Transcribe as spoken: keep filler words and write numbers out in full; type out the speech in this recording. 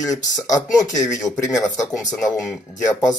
Philips от Nokia видел примерно в таком ценовом диапазоне.